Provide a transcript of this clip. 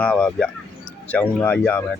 ပါဗျ။ ကျောင်းငှားရမယ်။